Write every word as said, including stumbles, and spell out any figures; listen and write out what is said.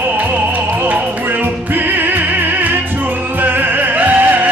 Will be too late.